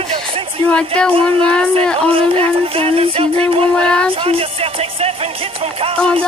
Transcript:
You like that one line that on the hand and see the one without you. Take seven kids from college.